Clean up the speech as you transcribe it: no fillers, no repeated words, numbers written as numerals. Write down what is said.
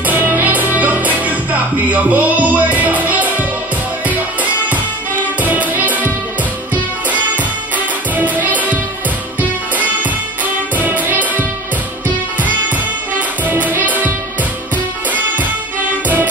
Nothing can stop me. I'm all the way up.